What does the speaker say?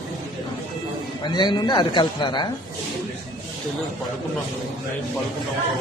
వంజంగి నుండి అరకు వెళ్తున్నారా? తెలియదు, పడుకున్నాం, నైట్ పడుకున్నాం.